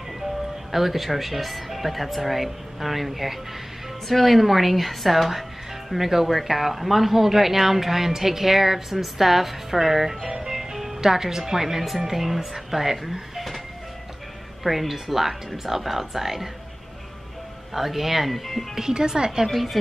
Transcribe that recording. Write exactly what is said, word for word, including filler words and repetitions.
I look atrocious, but that's all right. I don't even care. It's early in the morning, so I'm gonna go work out. I'm on hold right now. I'm trying to take care of some stuff for doctor's appointments and things, but Braden just locked himself outside. Again. He does that every single